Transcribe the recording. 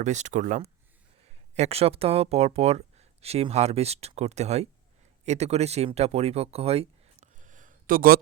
Harvest করলাম। এক সপ্তাহ পর পর শিম হারভেস্ট করতে হয়, এতে করে শিমটা পরিপক্ক হয়। তো গত